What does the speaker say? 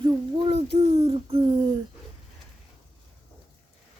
எவ்வளவு இருக்கு.